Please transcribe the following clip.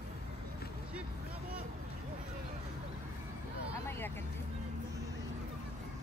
아마 이랬겠지.